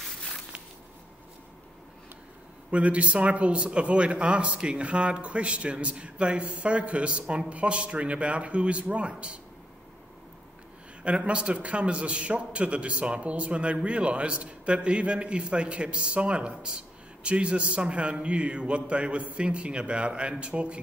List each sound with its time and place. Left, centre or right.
2.7 s speech: right
11.0 s a man's voice: right